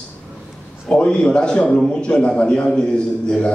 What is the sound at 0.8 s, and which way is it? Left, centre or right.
A man's voice, centre.